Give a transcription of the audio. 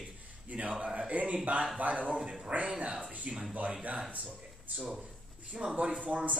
You know, any vital organ, the brain of the human body dies. Okay, so the human body forms.